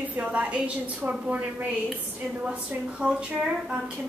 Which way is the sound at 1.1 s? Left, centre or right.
Right.